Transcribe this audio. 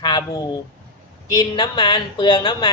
คาบู กินน้ำมันเปลืองน้ำมัน